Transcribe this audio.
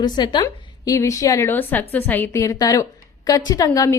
100% ఈ విషయాలలో సక్సెస్ అయి తీరుతారు. ఖచ్చితంగా. మీ